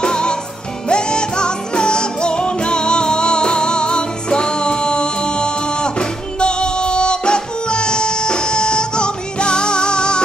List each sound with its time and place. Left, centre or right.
0.0 s music: left